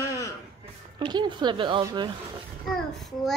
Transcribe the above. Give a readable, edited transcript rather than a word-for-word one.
You can flip it over.